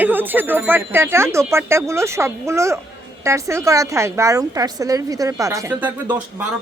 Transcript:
এই হচ্ছে দোপাট্টাটা, দোপাট্টাগুলো সবগুলো টার্সেল করা থাকবে, আড়ং টার্সেলের ভিতরে পাচ্ছেন। টার্সেল থাকবে 10-12।